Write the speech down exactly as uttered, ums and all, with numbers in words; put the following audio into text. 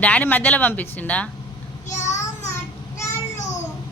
Daddy మధ్యలో పంపించిండా?